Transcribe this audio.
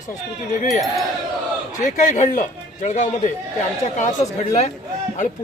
संस्कृती वेगळी आहे. जे काही घडलं जळगावमध्ये ते आमच्या काळातच घडलं आहे आणि.